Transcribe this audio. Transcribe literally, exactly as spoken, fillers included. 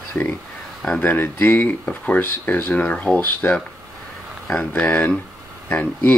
See? And then a D, of course, is another whole step, and then an E.